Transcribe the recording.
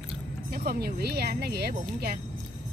Nó không nhiều vĩ ra, nó ghẻ bụng kìa.